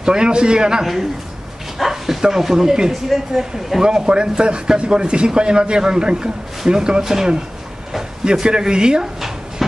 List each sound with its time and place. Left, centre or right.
0.0 s speech: centre
3.8 s speech: right
8.3 s speech: centre
9.0 s drawer open or close: centre